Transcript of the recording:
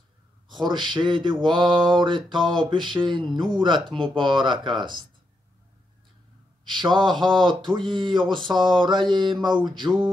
خورشید وار تابش نورت مبارک است. شاها تویی عصاره موجود.